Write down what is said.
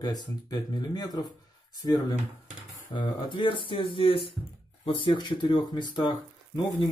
5 мм. Сверлим отверстие здесь во всех четырех местах. Но внимание!